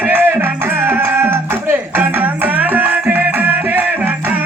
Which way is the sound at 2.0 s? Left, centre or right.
Right.